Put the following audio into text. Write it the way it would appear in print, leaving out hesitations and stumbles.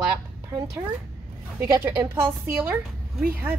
Flap printer. We got your impulse sealer. We have